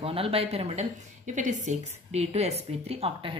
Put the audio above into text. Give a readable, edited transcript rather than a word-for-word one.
Bipyramidal. If it is 6, D2sp3 octahedral.